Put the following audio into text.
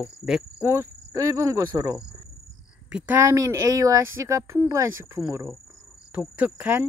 맵고 떫은 것으로, 비타민 A와 C가 풍부한 식품으로 독특한.